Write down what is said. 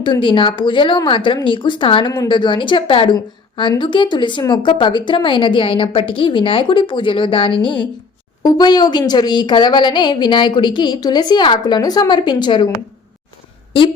ఉంటుంది, నా పూజలో మాత్రం నీకు స్థానం ఉండదు అని చెప్పాడు. అందుకే తులసి మొక్క పవిత్రమైనది అయినప్పటికీ వినాయకుడి పూజలో దానిని ఉపయోగించరు. ఈ కథ వలనే వినాయకుడికి తులసి ఆకులను సమర్పించరు.